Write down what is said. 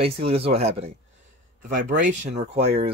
Basically, this is what's happening. The vibration requires